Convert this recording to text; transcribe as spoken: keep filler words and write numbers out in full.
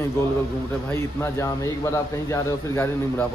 गोल गोल घूम रहे भाई, इतना जाम है। एक बार आप कहीं जा रहे हो फिर गाड़ी नहीं मुड़ा।